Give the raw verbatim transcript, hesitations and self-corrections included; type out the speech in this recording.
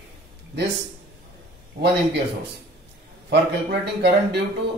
This one ampere source. For calculating current due to